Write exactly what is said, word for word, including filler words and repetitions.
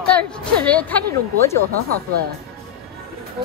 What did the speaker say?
但是确实，它这种果酒很好喝呀。